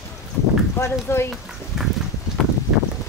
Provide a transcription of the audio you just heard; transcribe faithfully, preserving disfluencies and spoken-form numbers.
Bora, Zoe.